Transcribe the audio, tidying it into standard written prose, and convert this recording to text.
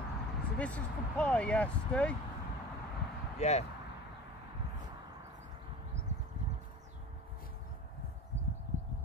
So this is for pie, yeah, Stu? Yeah.